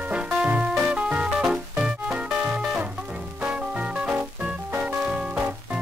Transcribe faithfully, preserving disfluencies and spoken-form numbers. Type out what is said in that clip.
(no speech)